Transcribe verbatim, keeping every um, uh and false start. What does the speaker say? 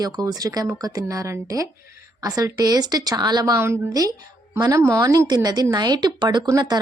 ఒక ఉసిరికాయ ముక్క తిన్నారంటే అసలు టేస్ట్ చాలా బాగుంటుంది. మనం మార్నింగ్ తిన్నది నైట్ పడుకున్న తర్వాత.